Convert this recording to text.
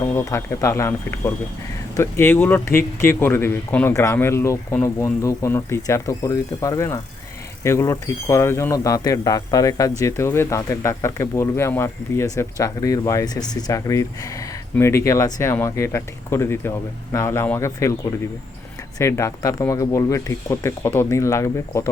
মতো থাকে তাহলে আনফিট করবে। তো এগুলো ঠিক কে করে দেবে? কোনো গ্রামের লোক, কোনো বন্ধু, কোনো টিচার তো করে দিতে পারবে না। এগুলো ঠিক করার জন্য দাঁতের ডাক্তারের কাছে যেতে হবে। দাঁতের ডাক্তারকে বলবে আমার বিএসএফ চাকরির বা এসএসসি চাকরির মেডিকেল আছে, আমাকে এটা ঠিক করে দিতে হবে, নাহলে আমাকে ফেল করে দিবে। সেই ডাক্তার তোমাকে বলবে ঠিক করতে কত দিন লাগবে, কত।